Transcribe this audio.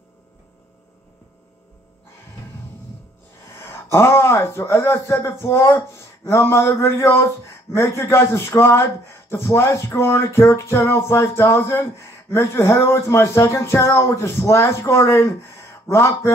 Alright, so as I said before, in all my other videos, make sure you guys subscribe to Flash Gordon Karaoke Channel 5000. Make sure you head over to my second channel, which is Flash Gordon Rock Band.